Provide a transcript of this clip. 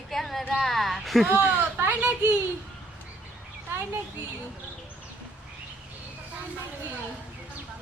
Camera. ও তাই নাকি? তাই নাকি? তাই নাকি?